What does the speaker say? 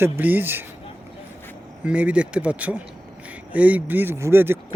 Bridge maybe দেখতে পাচ্ছ, এই ব্রিজ ঘুরে যে।